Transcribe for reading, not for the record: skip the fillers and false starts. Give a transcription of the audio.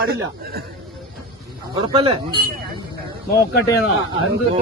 പാടില്ല, ഉറപ്പല്ലേ? നോക്കട്ടെ.